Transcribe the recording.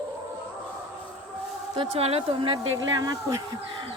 তো চলো, তোমরা দেখলে আমার।